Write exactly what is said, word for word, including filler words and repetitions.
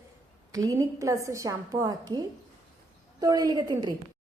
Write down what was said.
Clinic plus shampoo ಹಾಕಿ ತೊಳಿಲಿಕತ್ತೀನಿ ರೀ.